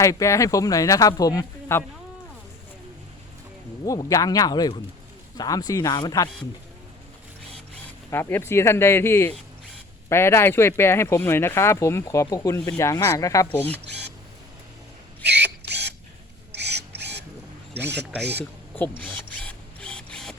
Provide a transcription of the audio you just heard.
แปลให้ผมหน่อยนะครับ ผมครับ โอ้โหยางยาวเลยคุณสามสี่หนาบรรทัดคุณ ครับ FC ท่านใดที่ แปลได้ช่วยแปลให้ผมหน่อยนะครับผมขอบพระคุณเป็นอย่างมากนะครับ ผม เสียงกรรไกรคือคมเลย